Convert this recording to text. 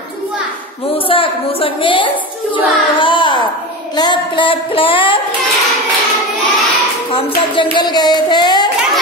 मूसक। मूसक means चूहा। Clap clap clap. हम सब जंगल गए थे।